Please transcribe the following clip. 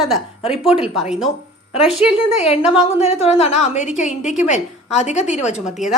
റിപ്പോർട്ടിൽ പറയുന്നു. റഷ്യയിൽ നിന്ന് എണ്ണ വാങ്ങുന്നതിനെ തുടർന്നാണ് അമേരിക്ക ഇന്ത്യക്ക് മേൽ അധിക തീരുവ ചുമത്തിയത്.